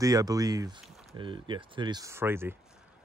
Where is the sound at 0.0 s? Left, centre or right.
Centre.